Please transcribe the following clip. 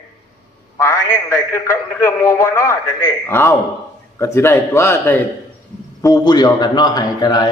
มหาเฮงได้คือหมู่บ่น้อจังนี้ เอ้า ก็สิได้ตัว ได้ปู่ผู้เดียวกันเนาะ ให้ก็ได้